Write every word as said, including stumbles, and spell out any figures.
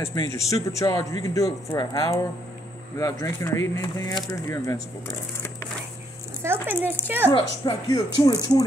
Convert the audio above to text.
This means you're supercharged. If you can do it for an hour without drinking or eating anything after, you're invincible, bro. Let's open this too. Crush Pacquiao twenty twenty.